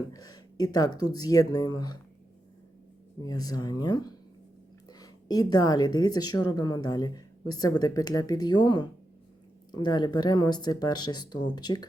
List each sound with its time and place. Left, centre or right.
0.1 s a woman's voice: centre
3.2 s a woman's voice: centre